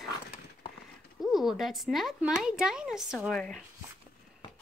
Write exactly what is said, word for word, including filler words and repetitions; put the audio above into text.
Ooh, that's not my dinosaur.